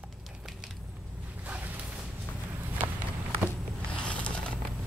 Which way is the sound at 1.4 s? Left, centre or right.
Right.